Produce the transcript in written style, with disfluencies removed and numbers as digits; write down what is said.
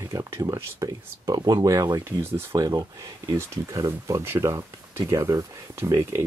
Take up too much space. But one way I like to use this flannel is to kind of bunch it up together to make a